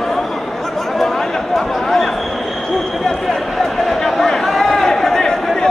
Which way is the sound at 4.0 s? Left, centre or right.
Centre.